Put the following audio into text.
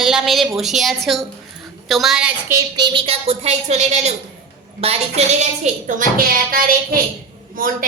পাল্লা মেরে বসে আছো। তোমার আজকের প্রেমিকা কোথায় চলে গেল? বাড়ি চলে গেছে তোমাকে একা রেখে। মনটা।